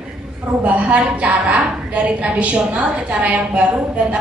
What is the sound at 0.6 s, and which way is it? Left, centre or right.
A woman's voice, right.